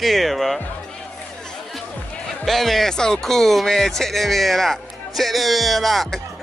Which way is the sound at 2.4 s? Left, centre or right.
Centre.